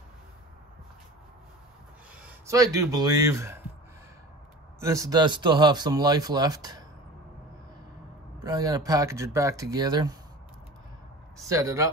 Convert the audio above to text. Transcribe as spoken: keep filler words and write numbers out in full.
So I do believe this does still have some life left. But I'm gonna package it back together, set it up.